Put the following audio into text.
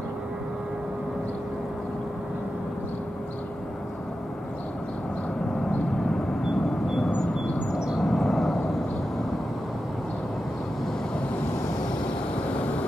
(no speech)